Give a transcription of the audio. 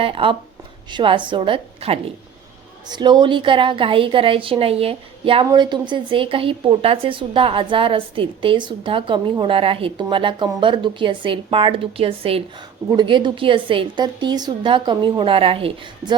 Up, श्वास सोडत खाली. स्लोली करा, घाई करायची नाही आहे. यामुळे तुमचे जे काही पोटाचे सुद्धा आजार असतील ते सुद्धा कमी होणार आहे. तुम्हाला कंबरदुखी असेल, पाठदुखी असेल, गुडघेदुखी असेल तर ती सुद्धा कमी होणार आहे. जर